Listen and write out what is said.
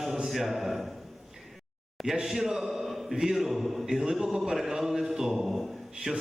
Свята. Я щиро вірю і глибоко переконаний в тому, що